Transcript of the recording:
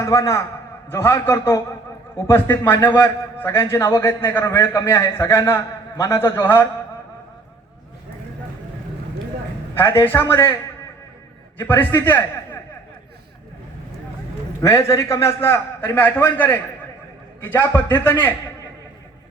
बांधवांना जोहार करतो. उपस्थित मान्यवर, सगळ्यांची नावं घेत नाही कारण वेळ कमी आहे. सगळ्यांना मानाचा जोहार. ह्या देशामध्ये जी परिस्थिती आहे, वेळ जरी कमी असला तरी मी आठवण करेन की ज्या पद्धतीने.